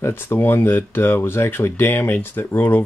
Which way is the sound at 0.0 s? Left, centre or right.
Left.